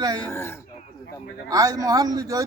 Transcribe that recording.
আজ মহান বিজয়।